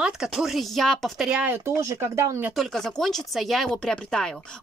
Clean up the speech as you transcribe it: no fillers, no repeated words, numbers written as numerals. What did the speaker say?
Который я повторяю тоже, когда он у меня только закончится, я его приобретаю.